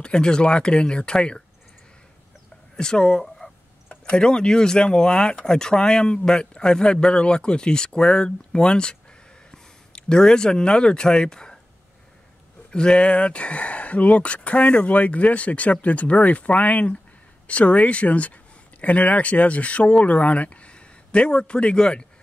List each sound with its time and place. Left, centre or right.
0.0 s speech: centre
2.7 s a sound: centre
4.0 s speech: centre
12.7 s speech: centre